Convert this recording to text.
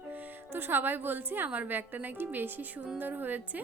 তো সবাই বলছে আমার ব্যাগটা নাকি বেশি সুন্দর হয়েছে।